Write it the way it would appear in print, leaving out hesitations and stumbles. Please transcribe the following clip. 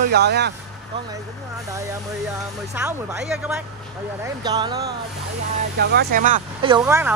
G nha. Con này cũng đời 10, 16, 17 á các bác. Bây giờ để em cho nó chạy ra cho các bác xem ha. Ví dụ các bác nào.